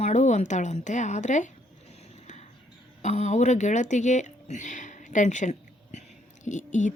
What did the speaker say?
ಮಾಡು ಅಂತಾಳಂತೆ. ಆದರೆ ಅವರ ಗೆಳತಿಗೆ ಟೆನ್ಷನ್. ಈ.